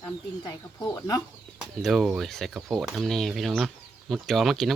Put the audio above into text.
ตำตีนไก่ข้าวโพดเนาะ โดยใส่ข้าวโพดน้ำแน่พี่น้องเนาะมุดจอมากิน